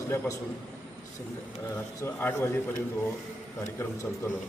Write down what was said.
वाजल्या पासून रातचो 8 वाजे पर्यंत हो कार्यक्रम चलतलो.